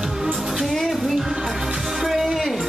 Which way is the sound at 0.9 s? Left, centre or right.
Centre.